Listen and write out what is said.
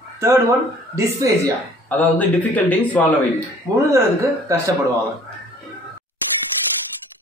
Third one dysphagia, அதாவது difficulty இன் swallowing, முழுங்குறதுக்கு கஷ்டப்படுவாங்க.